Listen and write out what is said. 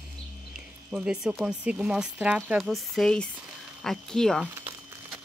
Vou ver se eu consigo mostrar pra vocês aqui, ó.